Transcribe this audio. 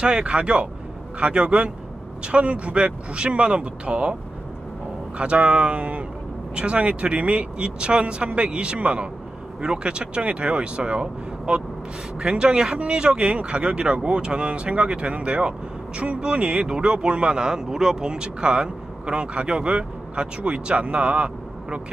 차의 가격은 1990만원부터 가장 최상위 트림이 2320만원 이렇게 책정이 되어 있어요. 굉장히 합리적인 가격이라고 저는 생각이 되는데요. 충분히 노려볼 만한, 노려봄직한 그런 가격을 갖추고 있지 않나 그렇게.